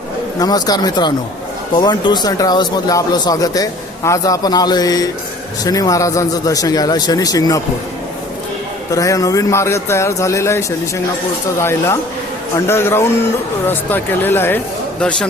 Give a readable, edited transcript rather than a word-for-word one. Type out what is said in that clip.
नमस्कार मित्रांनो, पवन tours and ट्रॅव्हल्समधले आपलं स्वागत आहे. आज आपण आलो आहे शनी महाराजांचं दर्शन घ्यायला शनी शिंगणापूर. तर हे नवीन मार्ग तयार झालेला आहे शनी शिंगणापूरचा जायला. अंडरग्राऊंड रस्ता केलेला आहे दर्शन.